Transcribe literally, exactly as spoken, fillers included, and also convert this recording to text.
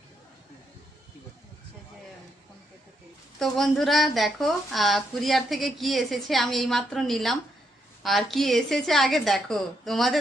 তো বন্ধুরা দেখো, কুরিয়ার থেকে কি এসেছে, আমি এইমাত্র নিলাম। আর কি এসেছে আগে দেখো তোমাদের।